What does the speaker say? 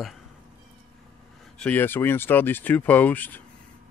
So we installed these two posts.